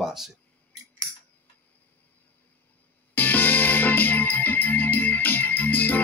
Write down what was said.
Base.